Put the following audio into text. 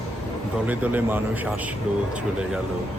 দলে দলে মানুষ আসলো, চলে গেল।